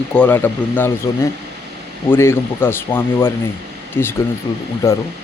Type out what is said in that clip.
కోలాట బృందాలతోనే ఊరేగింపుగా స్వామివారిని తీసుకుని ఉంటారు.